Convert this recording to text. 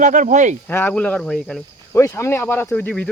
লাগার ভয়ে? হ্যাঁ, আগুন লাগার ভয় এখানে। ওই সামনে আবার আছে, ওই দিকে।